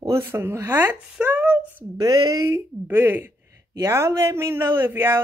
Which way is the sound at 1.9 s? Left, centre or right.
Right.